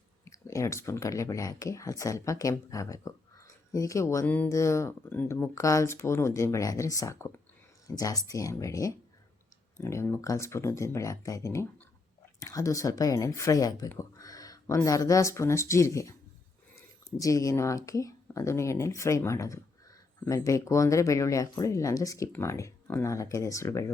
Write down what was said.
2 spoon ಕಡಲೆಬೇಳೆ ಹಾಕಿ ಅದು ಸ್ವಲ್ಪ ಕೆಂಪಗಾಗಬೇಕು. ಇದಕ್ಕೆ ಒಂದು ಒಂದು ಮುಕ್ಕಾಲು ಸ್ಪೂನ್ ಉದ್ದಿನಬೇಳೆ ಆದರೆ ಸಾಕು, ಜಾಸ್ತಿ ಏನು ಬೇಡಿ. ನೋಡಿ, ಒಂದು ಮುಕ್ಕಾಲು ಸ್ಪೂನ್ ಉದ್ದಿನಬೇಳೆ ಹಾಕ್ತಾಯಿದ್ದೀನಿ. ಅದು ಸ್ವಲ್ಪ ಎಣ್ಣೆಲಿ ಫ್ರೈ ಆಗಬೇಕು. ಒಂದು ಅರ್ಧ ಸ್ಪೂನಷ್ಟು ಜೀರಿಗೆನೂ ಹಾಕಿ ಅದನ್ನು ಎಣ್ಣೆಲಿ ಫ್ರೈ ಮಾಡೋದು. ಆಮೇಲೆ ಬೇಕು ಅಂದರೆ ಬೆಳ್ಳುಳ್ಳಿ ಹಾಕ್ಕೊಳ್ಳಿ, ಇಲ್ಲಾಂದರೆ ಸ್ಕಿಪ್ ಮಾಡಿ. ಒಂದು ನಾಲ್ಕೈದು ಹೆಸರು ಬೆಳ್ಳುಳ್ಳಿ.